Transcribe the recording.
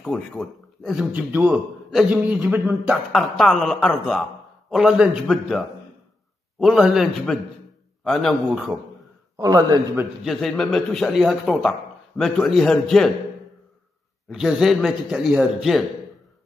شكون لازم تجبدوه، لازم يجبد من تحت ارطال الأرض. والله لا نجبدها، والله لا نجبد، أنا نقول لكم والله لا نجبد. الجزائر ما ماتوش عليها قطوطه، ماتوا عليها رجال. الجزائر ماتت عليها رجال.